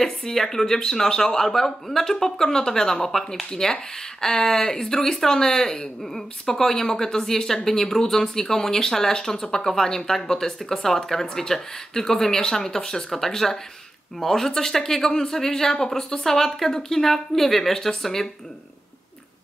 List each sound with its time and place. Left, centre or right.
0.0 s speech: centre